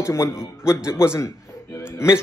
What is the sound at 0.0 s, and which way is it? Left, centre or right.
Speech, left.